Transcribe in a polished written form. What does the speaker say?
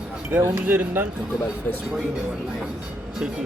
Ve 10 üzerinden Taco Bell fast food değil mi? 8.